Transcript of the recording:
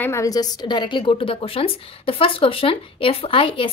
I will just directly go to the questions. The first question, FISH.